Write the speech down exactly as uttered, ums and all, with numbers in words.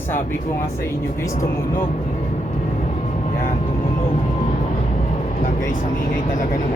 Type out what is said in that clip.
Sabi ko nga sa inyo guys, tumunog. Yan, tumunog. Lang guys, ang ingay talaga ng